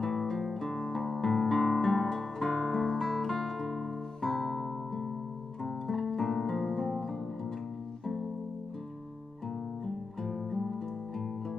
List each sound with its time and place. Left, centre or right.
0.0 s guitar: centre
4.2 s music: centre
9.8 s music: centre